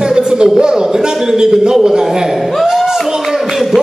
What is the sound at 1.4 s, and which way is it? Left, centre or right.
Speech, right.